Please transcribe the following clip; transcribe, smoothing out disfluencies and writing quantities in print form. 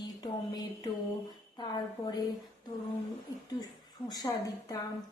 Tomato, তারপরে ধরুন একটু শসা দিতাম।